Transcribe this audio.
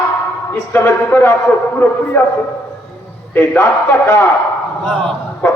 ইসলামের ভিতরে আছো, পুরোপুরি আছো। এই দাগটা কার?